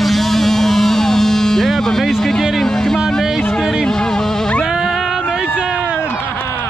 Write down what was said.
Yeah, but Mace could get him. Come on, Mace, get him. Yeah, Mason!